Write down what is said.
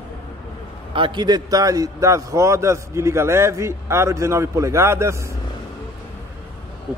Aqui detalhe das rodas de liga leve, aro 19 polegadas. O